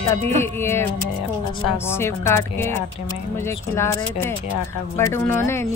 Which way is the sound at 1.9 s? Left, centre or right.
Centre.